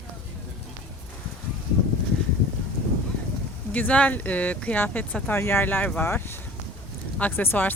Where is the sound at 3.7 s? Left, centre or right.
Centre.